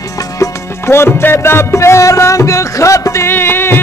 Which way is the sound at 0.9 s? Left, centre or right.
Left.